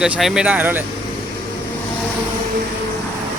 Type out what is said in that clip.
จะใช้ไม่ได้แล้วแหละ